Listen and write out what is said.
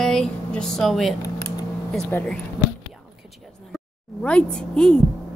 Just so it is better. But yeah, I'll catch you guys then. Righty.